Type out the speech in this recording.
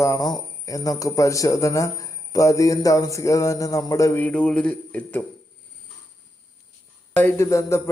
ആണോ എന്നൊക്കെ പരിശോധന ഇപ്പം അധികം താമസിക്കാതെ തന്നെ നമ്മുടെ വീടുകളിൽ എത്തും. ആയിട്ട് ബന്ധപ്പെട്ട.